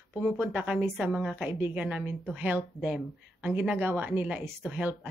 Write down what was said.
Pumupunta kami sa mga kaibigan namin to help them. Ang ginagawa nila is to help.